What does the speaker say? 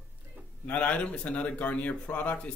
Another item is another Garnier product. It's